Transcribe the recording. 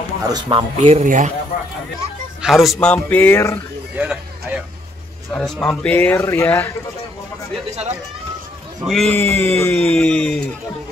Harus mampir ya. Harus mampir. Harus mampir ya. Wih.